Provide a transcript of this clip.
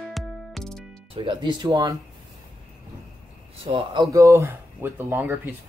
So we got these two on. So I'll go with the longer piece.